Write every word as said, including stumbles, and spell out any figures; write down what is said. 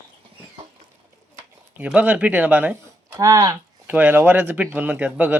हे बगर पीठ आहे ना बाणाय? हा. किंवा याला वऱ्याचं पीठ पण म्हणतात बगर.